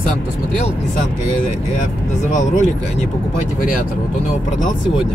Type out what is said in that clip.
Nissan посмотрел, Nissan, когда я называл ролик, не покупайте вариатор. Вот он его продал сегодня.